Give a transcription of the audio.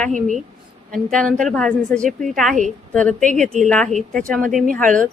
आहे मी. आणि त्यानंतर भाजणीचं जे पीठ आहे तर ते घेतलेलं आहे. त्याच्यामध्ये मी हळद.